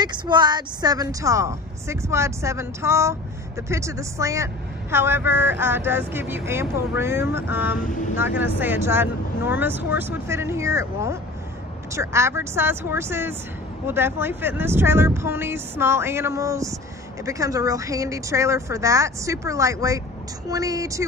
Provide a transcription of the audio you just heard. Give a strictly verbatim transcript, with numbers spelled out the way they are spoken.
Six wide, seven tall. Six wide, seven tall. The pitch of the slant, however, uh, does give you ample room. Um, I'm not gonna say a ginormous horse would fit in here, it won't. But your average size horses will definitely fit in this trailer. Ponies, small animals, it becomes a real handy trailer for that. Super lightweight, twenty-two.